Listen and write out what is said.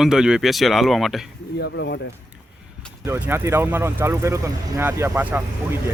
બંધ જ હોય સ્પેશિયલ હાલવા માટે. એ આપણા માટે. જો જ્યાંથી રાઉન્ડ મારવાનું ચાલુ કર્યું હતું ને ત્યાં પાછા ઉડી ગયા.